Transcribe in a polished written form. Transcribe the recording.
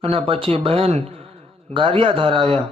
અને પછી બહેન ગારિયાધાર આવ્યા.